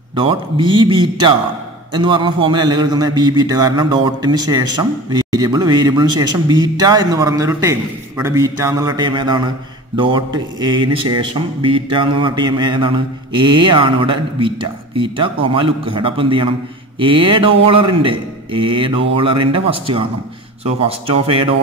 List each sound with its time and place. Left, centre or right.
0.1 s a man's voice: centre